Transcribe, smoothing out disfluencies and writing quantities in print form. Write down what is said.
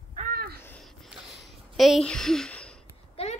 Ei.